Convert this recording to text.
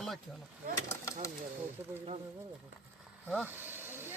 हा.